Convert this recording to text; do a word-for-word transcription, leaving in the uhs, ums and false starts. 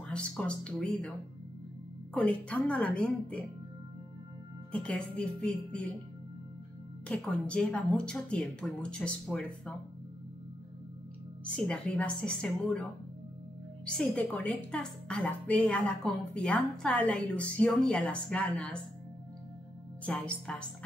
Has construido, conectando a la mente de que es difícil, que conlleva mucho tiempo y mucho esfuerzo. Si derribas ese muro, si te conectas a la fe, a la confianza, a la ilusión y a las ganas, ya estás.